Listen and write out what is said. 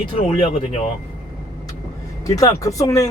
히터를 올려야 하거든요. 일단 급속냉.